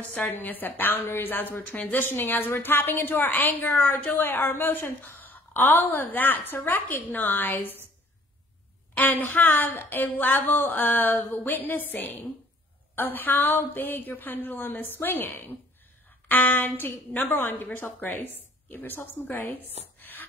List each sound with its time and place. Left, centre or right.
0.1 s a woman's voice: left
8.9 s a woman's voice: left